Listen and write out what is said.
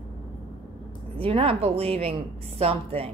You're not believing something.